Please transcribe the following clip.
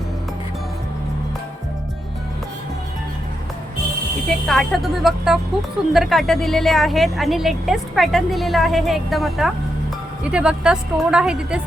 इथे काठ तुम्ही बघता, खूप सुंदर काठ दिलेले आहेत आणि लेटेस्ट पॅटर्न दिलेलं आहे हे एकदम. आता इथे बघता, स्टोन आहे तिथे.